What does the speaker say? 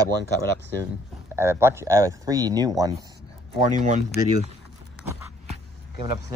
Have one coming up soon. I have a bunch. I have 3 new ones, 4 new ones videos coming up soon.